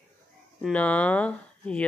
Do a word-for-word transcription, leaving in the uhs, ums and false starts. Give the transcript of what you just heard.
न।